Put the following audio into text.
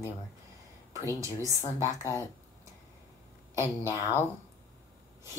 They were putting Jerusalem back up. And now